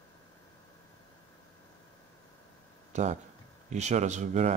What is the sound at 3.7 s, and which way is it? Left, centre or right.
Speech, right.